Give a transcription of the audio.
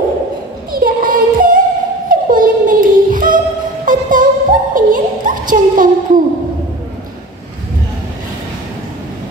Tidak ada yang boleh melihat ataupun menyentuh cangkangku.